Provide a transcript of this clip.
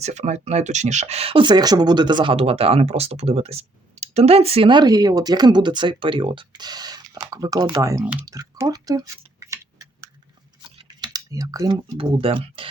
Найточніше. Оце якщо ви будете загадувати, а не просто подивитись. Тенденції, енергії, от яким буде цей період. Так, викладаємо три карти. Яким буде?